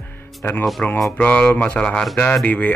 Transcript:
Dan ngobrol-ngobrol masalah harga di